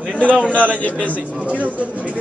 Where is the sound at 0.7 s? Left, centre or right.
Left.